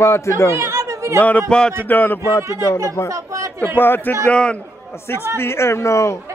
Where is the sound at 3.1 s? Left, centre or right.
Right.